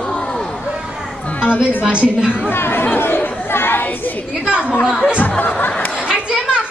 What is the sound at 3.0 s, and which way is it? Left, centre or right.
Chatter, left.